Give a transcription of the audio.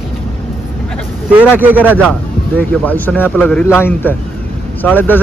तेरा क्या करा जा। देखिए भाई स्नैप लग रही लाइन ते 10:30।